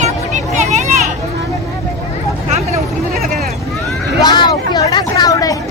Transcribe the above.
Wow, केवढा crowd आहे.